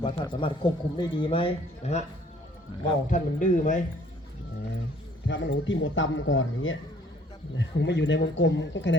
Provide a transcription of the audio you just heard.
ว่าท่านสามารถควบคุมได้ดีไหมนะฮะ ว่าวของท่านมันดื้อไหม ถ้ามันโหที่โมตำก่อนอย่างเงี้ย ไม่อยู่ในวงกลมก็คะแนน